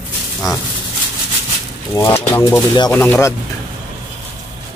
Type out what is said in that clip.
Bumili ako ng rod.